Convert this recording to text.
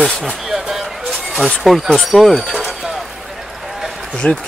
А сколько стоит жидкий?